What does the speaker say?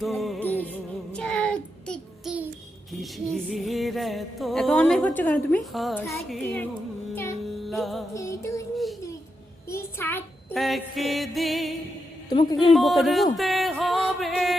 এত অন্যায় করছো কেন তুমি? একদিন তোমাকে কি আমি বকে দেবো? মরতে হবে।